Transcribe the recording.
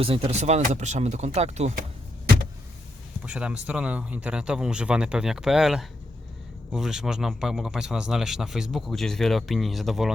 Zainteresowany, zapraszamy do kontaktu. Posiadamy stronę internetową używanypewniak.pl. Również mogą Państwo nas znaleźć na Facebooku, gdzie jest wiele opinii zadowolonych.